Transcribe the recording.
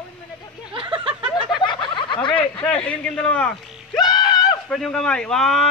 Okay, sir, tingin kayong dalawa. Spread yung kamay. One.